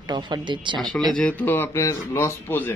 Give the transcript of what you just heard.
একটা অফার দিচ্ছেন? আসলে যেহেতু আপনার লস প্রজেক্ট।